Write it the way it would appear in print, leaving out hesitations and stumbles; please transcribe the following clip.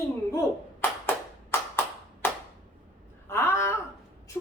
신국. 아!